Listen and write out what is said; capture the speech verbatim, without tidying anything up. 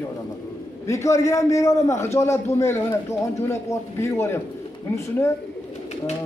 Beraman. Bekorga ham beraveraman, xijolat bo'lmanglar. Mana to'g'on jo'natib yuborib berib yuboryapman. Bunisini.